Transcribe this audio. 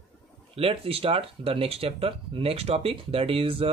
Let's start the next chapter, next topic, that is